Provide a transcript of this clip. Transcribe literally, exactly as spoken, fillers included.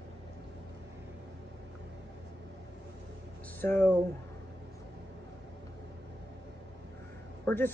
So we're just